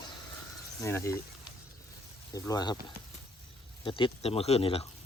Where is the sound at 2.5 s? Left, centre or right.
Centre.